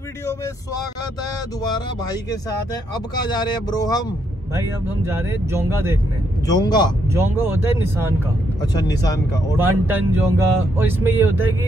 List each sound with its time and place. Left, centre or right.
3.2 s speech: centre
5.0 s speech: centre
6.4 s speech: centre
7.2 s speech: centre
8.8 s speech: centre
9.6 s speech: centre